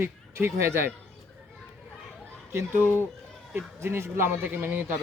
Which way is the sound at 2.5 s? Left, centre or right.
Right.